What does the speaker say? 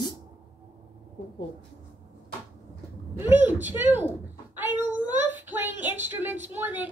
Me too! I love playing instruments more than